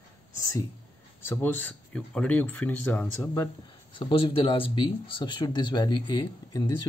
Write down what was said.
C. Suppose you already finished the answer, but suppose if they'll ask B, substitute this value A in this,